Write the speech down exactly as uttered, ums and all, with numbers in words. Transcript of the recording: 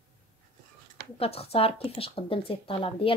وكتختار كيفاش قدمتي الطلب ديالك.